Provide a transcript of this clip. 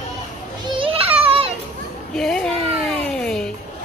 Yay!